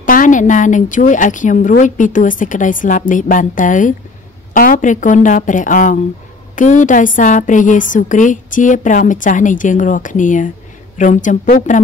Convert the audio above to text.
តើអ្នកណានឹងជួយឲ្យខ្ញុំរួចពីទួលសេចក្តីស្លាប់នេះបានទៅ? អរព្រះគុណដល់ព្រះអង្គ គឺដោយសារព្រះយេស៊ូវគ្រីស្ទជាព្រះម្ចាស់នៃយើងរាល់គ្នា។ រ៉ូមជំពូក។